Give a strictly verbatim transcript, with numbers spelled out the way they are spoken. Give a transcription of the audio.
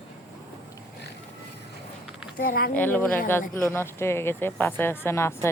Aloe vera গাছগুলো নষ্ট হয়ে গেছে, পাশে আছে নার্সারি।